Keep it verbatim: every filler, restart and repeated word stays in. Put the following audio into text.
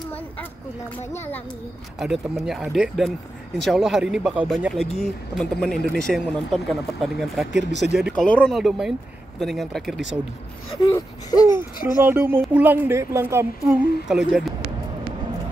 Teman aku namanya Lamira. Ada temennya Ade, dan insya Allah hari ini bakal banyak lagi teman-teman Indonesia yang menonton karena pertandingan terakhir bisa jadi kalau Ronaldo main pertandingan terakhir di Saudi. Ronaldo mau pulang deh, pulang kampung kalau jadi.